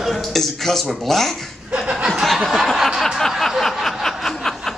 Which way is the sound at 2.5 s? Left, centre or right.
Centre.